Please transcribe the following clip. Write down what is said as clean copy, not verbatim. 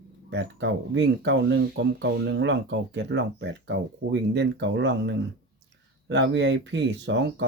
89 วิ่ง 91 กลม 91 ร่อง 97 ร่อง 89 คู่วิ่งเด่น 9 ร่อง 1 ลาว VIP 29